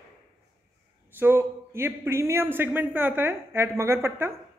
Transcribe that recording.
सो ये premium segment में आता है एट मगरपट्टा।